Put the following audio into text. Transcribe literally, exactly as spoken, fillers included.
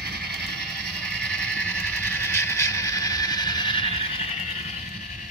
(no speech)